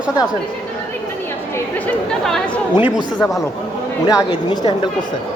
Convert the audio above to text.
সাথে আসেন। উনি বুঝতেছে ভালো, উনি আগে জিনিসটা হ্যান্ডেল করছে।